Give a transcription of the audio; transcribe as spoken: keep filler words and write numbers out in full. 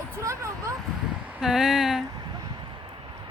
Oturamıyorum bak. He.